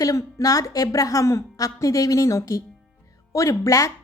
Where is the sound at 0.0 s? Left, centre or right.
Left.